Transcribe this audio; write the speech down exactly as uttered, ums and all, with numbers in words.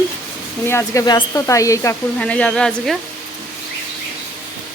উনি আজকে ব্যস্ত, তাই এই কাকুর ভ্যানে যাবে আজকে।